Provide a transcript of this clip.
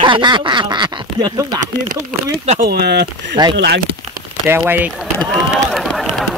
Giờ lúc đại không có biết đâu mà. Đây. Lặn. Treo quay đi.